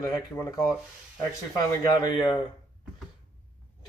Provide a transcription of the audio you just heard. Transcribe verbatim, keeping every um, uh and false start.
The heck you wanna call it. I actually finally got a uh,